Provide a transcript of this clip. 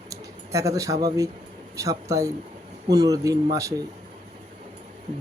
এক হাতে স্বাভাবিক সপ্তাহে 15 দিন, মাসে।